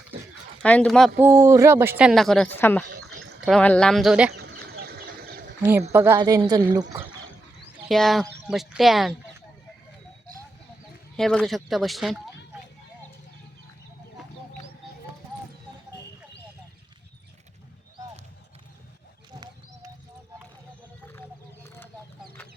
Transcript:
आणि तुम्हाला पूर्ण बस स्टँड दाखवत. थांबा, थोडं मला लांब जाऊ द्या. हे बघा त्यांचं लुक ह्या बस स्टँड. हे बघू शकता बस स्टँड.